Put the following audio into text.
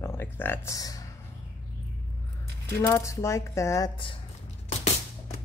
I don't like that. Do not like that.